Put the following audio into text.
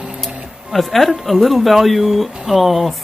I've added a little value of